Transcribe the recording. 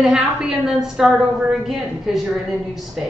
Happy and then start over again because you're in a new space.